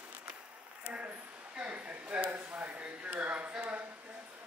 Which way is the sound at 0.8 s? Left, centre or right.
Right.